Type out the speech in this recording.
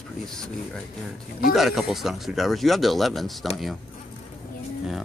Pretty sweet right there, too. You got a couple sonic screwdrivers. You have the 11s, don't you? Yeah. Yeah.